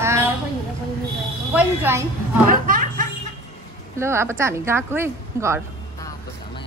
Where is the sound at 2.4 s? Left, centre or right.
Right.